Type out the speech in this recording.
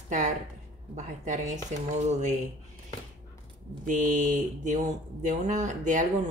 Vas a estar en ese modo de algo.